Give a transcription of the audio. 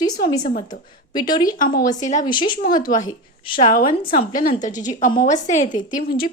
श्री स्वामी समर्थ. पिठोरी अमावस्येला विशेष महत्त्व आहे. श्रावण संपल्यानंतरची जी अमावस्या येते ती म्हणजे.